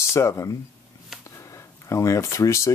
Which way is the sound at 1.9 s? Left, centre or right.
Left.